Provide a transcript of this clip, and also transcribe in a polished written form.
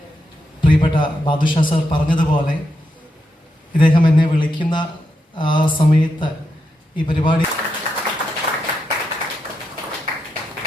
പ്രിയപ്പെട്ട ബാദുഷ സാർ പറഞ്ഞതുപോലെ ഇദ്ദേഹം എന്നെ വിളിക്കുന്ന ആ സമയത്ത് ഈ പരിപാടി.